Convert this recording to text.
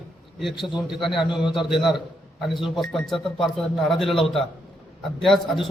102 ठिकाणी आम्ही उमेदवार देणार आणि जवळपास 75 पारचा नारा दिलेला होता आणि त्याच.